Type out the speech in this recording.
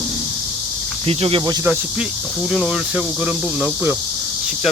뒤쪽에 보시다시피 후륜 오일 새고 그런 부분 없고요.